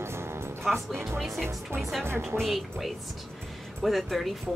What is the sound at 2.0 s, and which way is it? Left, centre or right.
Speech, right.